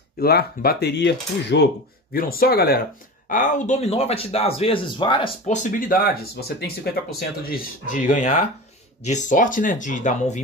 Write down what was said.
E lá bateria o jogo. Viram só, galera? Ah, o dominó vai te dar, às vezes, várias possibilidades. Você tem 50% de ganhar, de sorte, né? De da mão vir.